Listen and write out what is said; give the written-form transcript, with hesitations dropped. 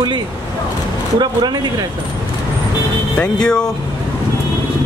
पूरा पूरा नहीं दिख रहा है sir. Thank you.